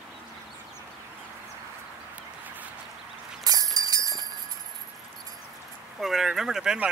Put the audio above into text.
Boy, when I remember to bend my